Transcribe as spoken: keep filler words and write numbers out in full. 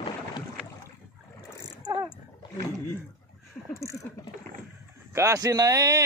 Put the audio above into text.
Kasih naik.